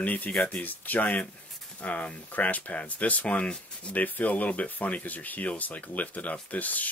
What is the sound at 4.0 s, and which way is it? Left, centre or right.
Speech, left.